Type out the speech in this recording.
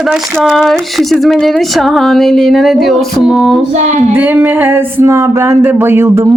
Arkadaşlar, şu çizmelerin şahaneliğine ne diyorsunuz? Güzel. Değil mi Hesna? Ben de bayıldım.